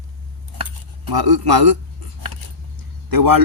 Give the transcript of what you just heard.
มาอึกมาอึก แต่ว่า